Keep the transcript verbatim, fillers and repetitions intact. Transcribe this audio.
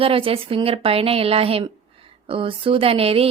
వచ్చేసి ఫింగర్ పైన ఇలా హెమ్ సూద్ అనేది.